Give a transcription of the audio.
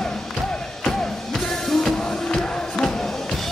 Metal on metal.